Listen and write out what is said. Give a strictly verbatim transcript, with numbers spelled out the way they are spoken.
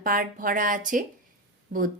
Part ভরা আছে। বুদ্ধি।